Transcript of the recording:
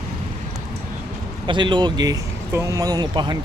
Kasi lugi kung mangungupahan.